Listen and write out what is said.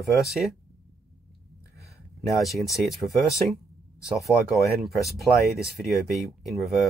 Reverse here. Now, as you can see, it's reversing. So if I go ahead and press play, this video will be in reverse.